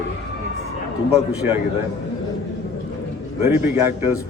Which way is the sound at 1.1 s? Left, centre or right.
Centre.